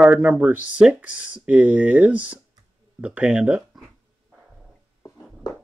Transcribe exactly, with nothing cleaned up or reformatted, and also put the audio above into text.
Card number six is the Panda.